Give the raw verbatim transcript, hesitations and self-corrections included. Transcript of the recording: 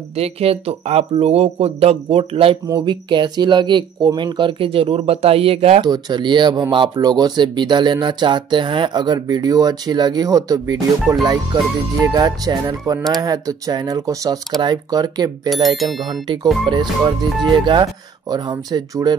देखे तो आप लोगों को the goat life movie कैसी लगी कमेंट करके जरूर बताइएगा। तो चलिए अब हम आप लोगों से विदा लेना चाहते हैं। अगर वीडियो अच्छी लगी हो तो वीडियो को लाइक कर दीजिएगा, चैनल पर नए हैं तो चैनल को सब्सक्राइब करके बेल आइकन घंटी को प्रेस कर दीजिएगा और हमसे जुड़े।